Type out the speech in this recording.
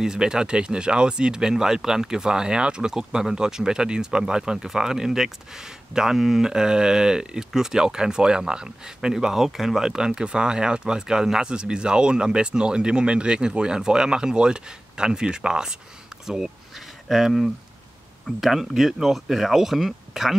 Wie es wettertechnisch aussieht, wenn Waldbrandgefahr herrscht, oder guckt mal beim Deutschen Wetterdienst beim Waldbrandgefahrenindex, dann dürft ihr auch kein Feuer machen. Wenn überhaupt keine Waldbrandgefahr herrscht, weil es gerade nass ist wie Sau und am besten noch in dem Moment regnet, wo ihr ein Feuer machen wollt, dann viel Spaß. So, dann gilt noch, Rauchen kann